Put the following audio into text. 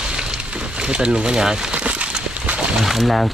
Cái tinh luôn cả nhà ơi. Anh Lan.